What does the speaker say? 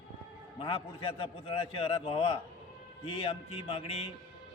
महापुरुषाचा पुतळा शहरात व्हावा ही आमची मागणी.